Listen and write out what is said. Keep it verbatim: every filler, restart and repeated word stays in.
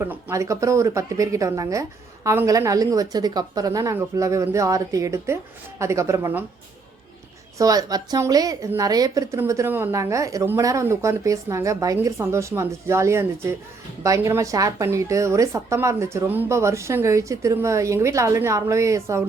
பண்ணோம். அதுக்கப்புறம் ஒரு பத்து பேர்கிட்ட வந்தாங்க. அவங்களாம் நலுங்கு வச்சதுக்கு அப்புறம் தான் நாங்கள் ஃபுல்லாகவே வந்து ஆரத்தி எடுத்து அதுக்கப்புறம் பண்ணோம். ஸோ வச்சவங்களே நிறைய பேர் திரும்ப திரும்ப வந்தாங்க. ரொம்ப நேரம் வந்து உட்காந்து பேசினாங்க. பயங்கர சந்தோஷமாக இருந்துச்சு, ஜாலியாக இருந்துச்சு. பயங்கரமாக ஷேர் பண்ணிட்டு ஒரே சத்தமாக இருந்துச்சு. ரொம்ப வருஷம் கழித்து திரும்ப எங்கள் வீட்டில் ஆல்ரெடி நார்மலாகவே சவுண்ட்.